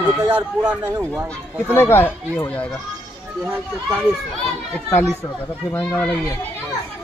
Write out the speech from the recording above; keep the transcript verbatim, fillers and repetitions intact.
तैयार पूरा नहीं हुआ। कितने का ये हो जाएगा? ये है इकतालीस सौ। इकतालीस सौ का सबसे महंगा वाला ये है।